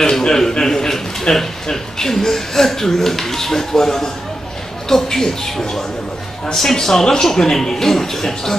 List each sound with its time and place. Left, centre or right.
0.2 s a man's voice: centre